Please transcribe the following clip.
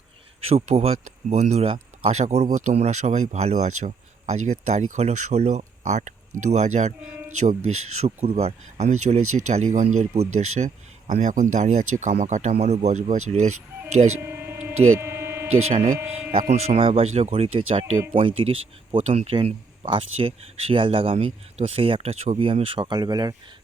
সুপ্রভাত বন্ধুরা, আশা করব তোমরা সবাই ভালো আছো। আজকের তারিখ হলো 16/8/2024 শুক্রবার। আমি চলেছি টালিগঞ্জের উদ্দেশ্যে। আমি এখন দাঁড়িয়ে আছি কামাকাটামারু বজবজ রেল স্টেশনে। এখন সময় বাজলো ঘড়িতে 4:35। প্রথম ট্রেন আসছে শিয়ালদাগামী। তো সেই একটা ছবি আমি সকালবেলার।